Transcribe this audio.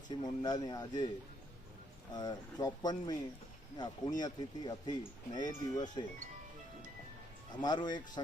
મુંડાની આજે 54મી પુણ્યતિથિ હતી ને એ દિવસે અમારું એક.